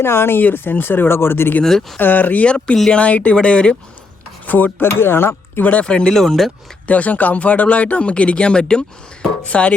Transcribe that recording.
ഇതിനാണ് ഈ ഒരു സെൻസർ ഇവിടെ കൊടുത്തിരിക്കുന്നത്. റിയർ പില്യണായിട്ട് ഇവിടെ ഒരു ഫുട് പെഗ് കാണാം. ഇവിടെ ഫ്രണ്ടിലും ഉണ്ട്. അത്യാവശ്യം കംഫർട്ടബിളായിട്ട് നമുക്ക് ഇരിക്കാൻ പറ്റും. സാരി.